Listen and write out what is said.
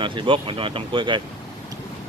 Nasi bok, macam-macam kue guys.